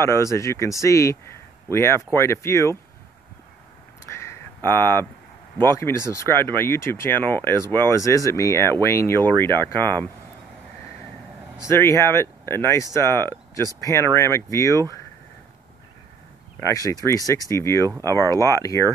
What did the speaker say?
As you can see, we have quite a few. Welcome you to subscribe to my YouTube channel as well as visit me at wayneulery.com. So there you have it, a nice just panoramic view, actually 360 view of our lot here.